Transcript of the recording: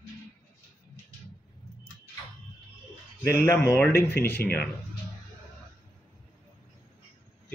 ഇതെല്ലാം moulding finishing ആണ്.